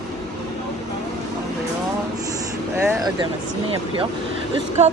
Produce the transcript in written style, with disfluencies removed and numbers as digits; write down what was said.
Alıyor ve ödemesini yapıyor. Üst kat.